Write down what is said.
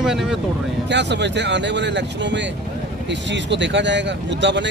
महीने में तोड़ रहे हैं। क्या समझते हैं, आने वाले इलेक्शनों में इस चीज को देखा जाएगा, मुद्दा बनेगा?